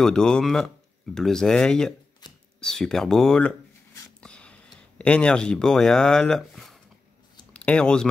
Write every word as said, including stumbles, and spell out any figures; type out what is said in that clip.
Géodome, Bleuzeille, Super Ball, Énergie Boréale et Rose.